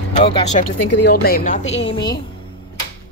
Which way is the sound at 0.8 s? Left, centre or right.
Left.